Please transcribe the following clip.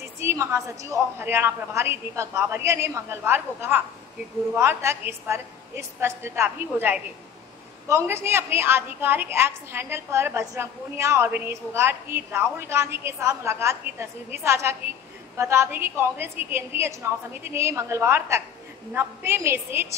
महासचिव और हरियाणा प्रभारी दीपक बाबरिया ने मंगलवार को कहा कि गुरुवार तक इस पर स्पष्टता भी हो जाएगी। कांग्रेस ने अपने आधिकारिक एक्स हैंडल पर बजरंग पूनिया और विनेश फोगाट की राहुल गांधी के साथ मुलाकात की तस्वीर भी साझा की। बता दें कि कांग्रेस की केंद्रीय चुनाव समिति ने मंगलवार तक 90 में से